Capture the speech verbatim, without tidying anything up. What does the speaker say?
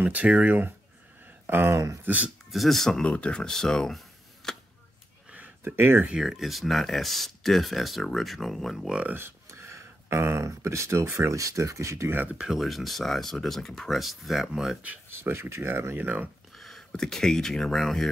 Material. Um, this, this is something a little different. So the air here is not as stiff as the original one was, um, but it's still fairly stiff 'cause you do have the pillars inside, so it doesn't compress that much, especially what you have, you know, with the caging around here.